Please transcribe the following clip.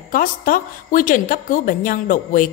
Code Stroke, quy trình cấp cứu bệnh nhân đột quỵ.